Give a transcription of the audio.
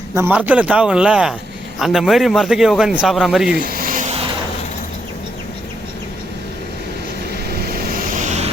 இந்த மரத்தில் தாவும்ல, அந்த மாதிரி மரத்துக்கே உட்காந்து சாப்பிட்ற மாதிரி இருக்குது.